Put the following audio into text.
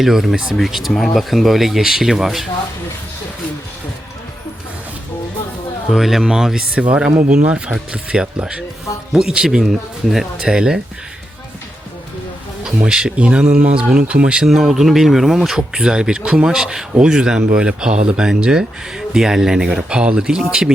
El örmesi büyük ihtimal. Bakın böyle yeşili var. Böyle mavisi var ama bunlar farklı fiyatlar. Bu 2000 TL. Kumaşı inanılmaz. Bunun kumaşının ne olduğunu bilmiyorum ama çok güzel bir kumaş. O yüzden böyle pahalı bence. Diğerlerine göre pahalı değil. 2000.